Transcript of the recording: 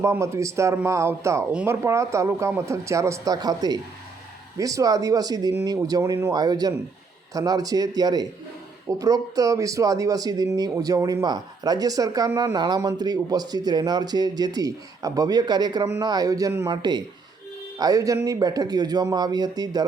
મત વિસ્તારમાં આવતા ઉમરપાડા તાલુકા મથક ચાર રસ્તા ખાતે વિશ્વ આદિવાસી દિનની ઉજવણીનું આયોજન થનાર છે. ત્યારે ઉપરોક્ત વિશ્વ આદિવાસી દિનની ઉજવણીમાં રાજ્ય સરકારના નાણામંત્રી ઉપસ્થિત રહેનાર છે, જેથી આ ભવ્ય કાર્યક્રમના આયોજન માટે આયોજનની બેઠક યોજવામાં આવી હતી.